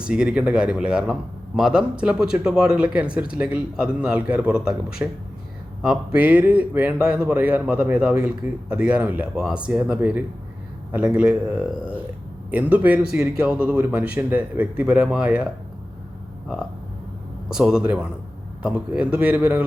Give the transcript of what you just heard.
സ്വീകരിക്കേണ്ട കാര്യമില്ല. കാരണം മതം ചിലപ്പോൾ ചുറ്റുപാടുകളൊക്കെ അനുസരിച്ചില്ലെങ്കിൽ അതിൽ നിന്ന് ആൾക്കാർ പുറത്താക്കും. പക്ഷേ ആ പേര് വേണ്ട എന്ന് പറയാൻ മതമേധാവികൾക്ക് അധികാരമില്ല. അപ്പോൾ ആസിയ എന്ന പേര് അല്ലെങ്കിൽ എന്തു പേരും സ്വീകരിക്കാവുന്നത് ഒരു മനുഷ്യന്റെ വ്യക്തിപരമായ സ്വാതന്ത്ര്യമാണ്. നമുക്ക് എന്ത് പേര് വേണമെങ്കിലും.